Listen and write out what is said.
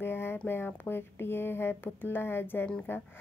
गया है। मैं आपको एक ये है पुतला है जैन का।